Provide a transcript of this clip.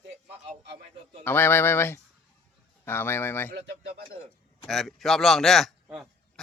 มาเอาไม้เริ่มต้น เอาไหม เอาไหม เอาไหม เอาไหม เราจะมาเถอะ เออ พี่อ๊อฟร้องเด้อ